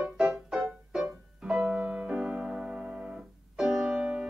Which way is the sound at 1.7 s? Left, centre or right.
Right.